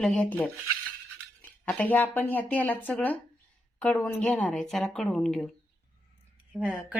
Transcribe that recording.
घेतल्यात. आता ह्या आपण ह्या तेलात सगळं कडवून घेणार आहे. चला कडवून घेऊ. हे बघा.